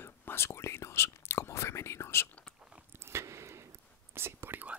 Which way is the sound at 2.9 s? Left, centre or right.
Right.